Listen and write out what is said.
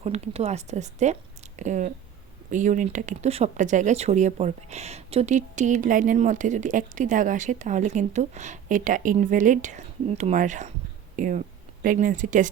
কিন্তু আস্তে আস্তে ইউরিনটা কিন্তু সবটা জায়গায় ছড়িয়ে পড়বে। যদি টি লাইনের মধ্যে যদি একটি দাগ আসে, তাহলে কিন্তু এটা ইনভ্যালিড তোমার প্রেগনেন্সি টেস্ট।